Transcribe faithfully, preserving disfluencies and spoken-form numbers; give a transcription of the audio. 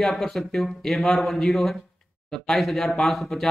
आप कर सकते हो। M R one zero है सत्ताईस हजार पाँच सौ पचास।